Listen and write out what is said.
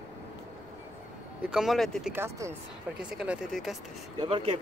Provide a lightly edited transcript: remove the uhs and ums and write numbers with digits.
¿Y cómo lo etiquetaste? ¿Por qué sé que lo etiquetaste? Yo porque.